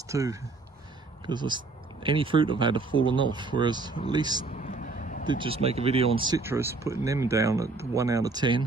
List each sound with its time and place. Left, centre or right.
0.1 s speech: centre
4.5 s a sound: left
5.2 s speech: centre